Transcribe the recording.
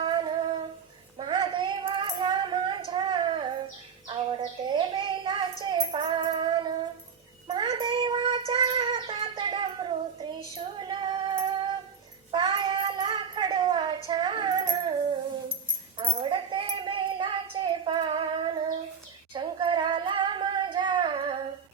महादेवाला माझ्या आवडते बेलाचे पान. महादेवाच्या हातात डमरू त्रिशूल, पायाला खडवा छान, आवडते बेलाचे पान. शंकराला माझ्या.